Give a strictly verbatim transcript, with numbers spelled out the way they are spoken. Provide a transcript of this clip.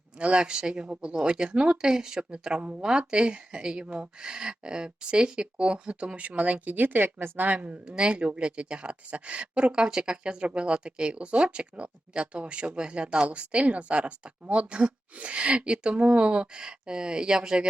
легше його було одягнути, щоб не травмувати йому психіку, тому що маленькі діти, як ми знаємо, не люблять одягатися. По рукавчиках я зробила такий узорчик, ну, для того, щоб виглядало стильно, зараз так модно. І тому я вже